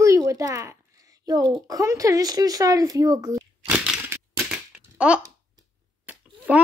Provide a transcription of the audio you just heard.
Agree with that. Yo, come to this side if you agree. Oh.